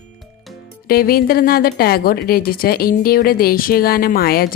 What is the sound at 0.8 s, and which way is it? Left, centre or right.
Speech, left.